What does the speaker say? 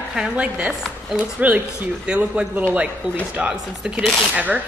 Kind of like this. It looks really cute. They look like little like police dogs. It's the cutest thing ever.